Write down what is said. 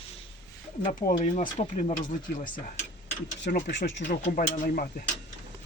На поле, і у нас топлівна розлетілася. І все одно прийшлось чужого комбайна наймати.